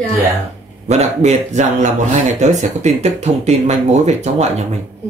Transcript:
Dạ. Và đặc biệt rằng là 1-2 ngày tới sẽ có tin tức thông tin manh mối về cháu ngoại nhà mình.